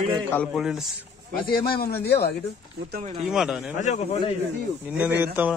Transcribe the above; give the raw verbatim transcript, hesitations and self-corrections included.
కలుపులు. ఏమై మమ్మల్ని తీయవా ఇటు? తీయమాట నేను నిన్న ఎందుకు ఎత్తాం?